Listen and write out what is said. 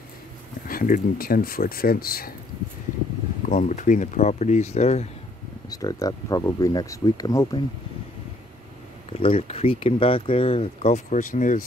110-foot fence going between the properties there. Start that probably next week, I'm hoping. Got a little creek in back there, a golf course in there.